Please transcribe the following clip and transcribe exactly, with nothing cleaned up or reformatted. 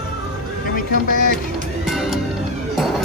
Can we come back?